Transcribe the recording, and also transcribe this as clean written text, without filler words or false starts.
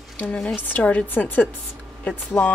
And then I started, since it's long,